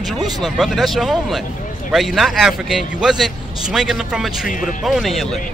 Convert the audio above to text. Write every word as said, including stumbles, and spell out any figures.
Jerusalem, brother. That's your homeland, right? You're not African. You wasn't swinging from a tree with a bone in your lip.